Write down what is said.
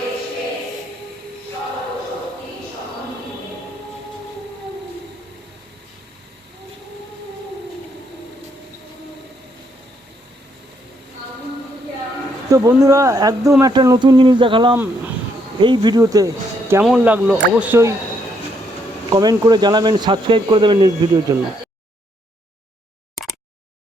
তো বন্ধুরা, একদম একটা নতুন জিনিস দেখালাম এই ভিডিওতে, কেমন লাগলো অবশ্যই কমেন্ট করে জানাবেন, সাবস্ক্রাইব করে দেবেন নেক্সট ভিডিওর জন্য।